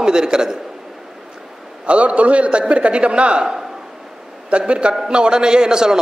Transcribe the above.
இது இருக்கிறது. அதோட தொழுகையில் தக்பீர் கட்டிட்டோம்னா, தக்பீர் கட்டின உடனேயே என்ன சொல்லணும்?